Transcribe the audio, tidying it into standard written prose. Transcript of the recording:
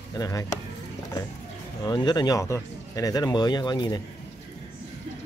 Rất là hay. Đấy. Nó rất là nhỏ thôi. Cái này rất là mới nhá, các bác nhìn này.